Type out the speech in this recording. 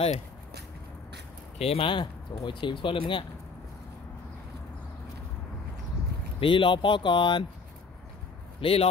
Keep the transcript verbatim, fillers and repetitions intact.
เคมาโอ้โหฉี่ทั่วเลยมึงอะ ลีรอพ่อก่อน ลีรอ